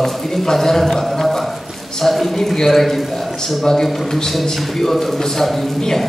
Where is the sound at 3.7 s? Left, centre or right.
Left.